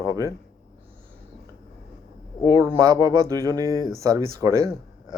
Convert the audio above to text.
হবে। ওর মা বাবা দুইজনই সার্ভিস করে।